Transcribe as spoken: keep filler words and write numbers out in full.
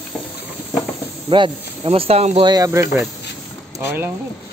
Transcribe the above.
Brad, kamusta ang buhay abroad, Brad? Okay lang, Brad.